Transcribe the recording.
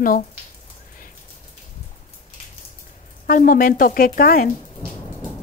No. Al momento que caen.